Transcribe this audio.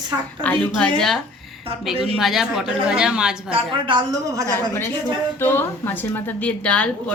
আলু ভাজা, বেগুন ভাজা, পটল ভাজা, মাছ ভাজা, তারপরে ডাল দেবো, ভাজা খাবি, তারপরে শুক্তো, মাছের মাথা দিয়ে ডাল।